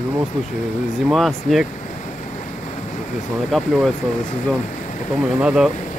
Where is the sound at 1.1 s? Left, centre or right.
Centre.